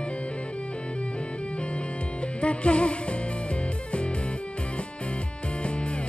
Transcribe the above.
だけ。